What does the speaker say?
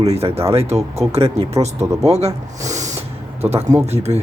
I tak dalej, to konkretnie prosto do Boga, to tak mogliby.